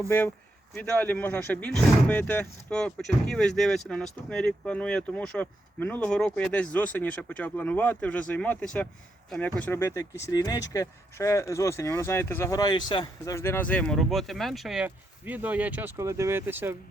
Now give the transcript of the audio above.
Робив. В ідеалі можна ще більше робити. Хто початківець дивиться, на наступний рік планує, тому що минулого року я десь з осені ще почав планувати, вже займатися, там якось робити якісь лійнички ще з осені. Воно, знаєте, загораюся завжди на зиму. Роботи менше є, відео є час, коли дивитися.